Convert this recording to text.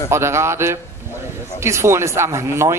Odderade. Dies Fohlen ist am 9.